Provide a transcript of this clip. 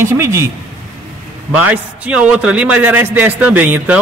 Gente medir. Mas tinha outra ali, mas era SDS também. Então.